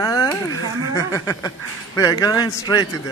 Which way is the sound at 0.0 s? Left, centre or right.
Centre.